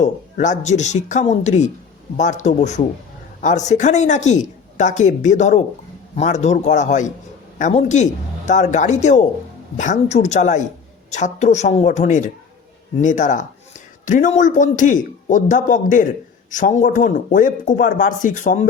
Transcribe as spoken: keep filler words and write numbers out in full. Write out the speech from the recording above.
রাজ্যের শিক্ষামন্ত্রী ব্রাত্য বসু। আর সেখানেই নাকি তাকে বেধড়ক মারধর করা হয়, এমনকি তার গাড়িতেও ভাঙচুর চালায় ছাত্র সংগঠনের নেতারা। তৃণমূলপন্থী অধ্যাপকদের সংগঠন ওয়েবকুপার বার্ষিক সম্মেলন।